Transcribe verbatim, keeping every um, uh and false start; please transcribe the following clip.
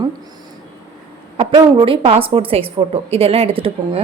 அப்புறம் உங்களுடைய passport size photo, இதெல்லாம் எடுத்துகிட்டு போங்க.